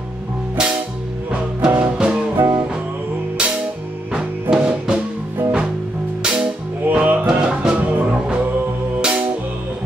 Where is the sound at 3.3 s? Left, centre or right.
Centre.